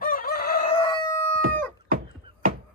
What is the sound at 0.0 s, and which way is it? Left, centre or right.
Crowing, left.